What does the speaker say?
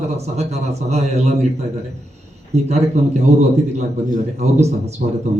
ಸಹಕಾರ, ಸಹಾಯ ಎಲ್ಲ ನೀಡ್ತಾ ಇದ್ದಾರೆ. ಈ ಕಾರ್ಯಕ್ರಮಕ್ಕೆ ಅವರು ಅತಿಥಿಗಳಾಗಿ ಬಂದಿದ್ದಾರೆ. ಅವ್ರಿಗೂ ಸಹ ಸ್ವಾಗತವನ್ನು.